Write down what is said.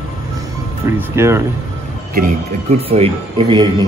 Pretty scary. Getting a good feed every evening.